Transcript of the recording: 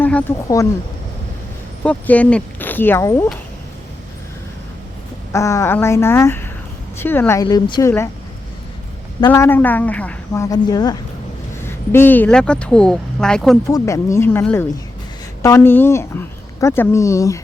นะคะทุกคน พวกเจเน็ตเขียว อะไรนะ ชื่ออะไรลืมชื่อแล้ว ดาราดังๆอะค่ะ มากันเยอะ ดีแล้วก็ถูกหลายคนพูดแบบนี้ทั้งนั้นเลย ตอนนี้ก็จะมี